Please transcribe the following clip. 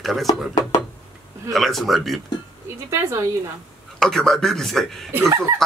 Can I see my babe? Can I see my babe? It depends on you now. Okay, my babe is here. So.